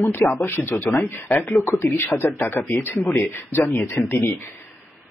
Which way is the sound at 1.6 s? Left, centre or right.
Left.